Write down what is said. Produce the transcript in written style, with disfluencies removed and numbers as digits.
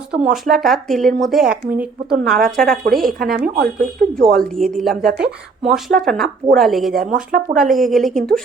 তো মশলাটা তেলের মধ্যে 1 মিনিট মতো নাড়াচাড়া করে এখানে আমি অল্প একটু জল দিয়ে দিলাম, যাতে মশলাটা না পোড়া লেগে যায়। মশলা পোড়া লেগে গেলে কিন্তু